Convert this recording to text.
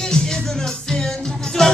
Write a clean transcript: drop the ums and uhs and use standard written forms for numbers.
It isn't a sin.